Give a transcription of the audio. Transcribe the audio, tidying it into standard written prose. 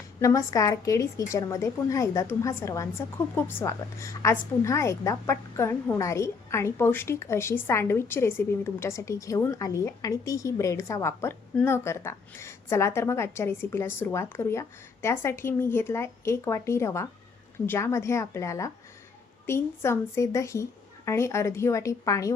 नमस्कार, केडीज किचनमध्ये पुन्हा एकदा तुम्हा सर्वांचं खूप खूप स्वागत. आज पुन्हा एकदा पटकन होणारी आणि पौष्टिक अशी सँडविचची रेसिपी मी तुमच्यासाठी घेऊन आली आहे आणि तीही ब्रेडचा वापर न करता. चला तर मग आजच्या रेसिपीला सुरुवात करूया. त्यासाठी मी घेतला आहे एक वाटी रवा, ज्यामध्ये आपल्याला 3 चमचे दही आणि अर्धी वाटी पाणी.